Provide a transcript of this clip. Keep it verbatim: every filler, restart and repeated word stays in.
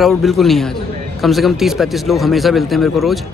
Crowd बिल्कुल नहीं है आज, कम से कम तीस पैंतीस लोग हमेशा मिलते हैं मेरे को रोज़।